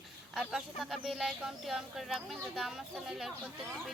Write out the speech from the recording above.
আর পাশে থাকা বেল আইকনটি অন করে রাখবেন, যাতে আমার চ্যানেলের প্রত্যেকটি।